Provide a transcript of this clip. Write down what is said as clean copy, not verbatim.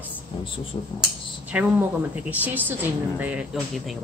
여기 소스도 맛있어. 잘못 먹으면 되게 실 수도 있는데 여기 되게.